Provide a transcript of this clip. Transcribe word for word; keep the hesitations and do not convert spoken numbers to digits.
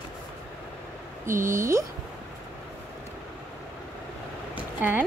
E N.